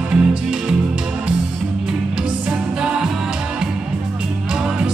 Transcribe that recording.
Nusantara.